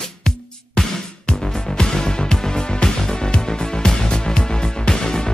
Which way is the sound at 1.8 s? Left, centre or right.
Left.